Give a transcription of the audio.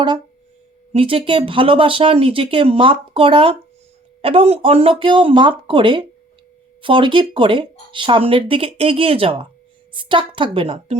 করা, নিজেকে ভালোবাসা, নিজেকে মাপ করা এবং অন্যকেও মাপ করে, ফরগিভ করে সামনের দিকে এগিয়ে যাওয়া। স্টাক থাকবে না তুমি।